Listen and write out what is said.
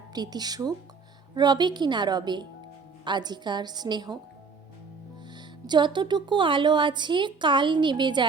প্রীতিসুখ রবে কি না রবে আজিকার স্নেহ? যতটুকু আলো আছে কাল নিবে যায়।